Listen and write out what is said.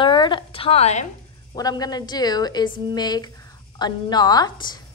Third time, what I'm gonna do is make a knot.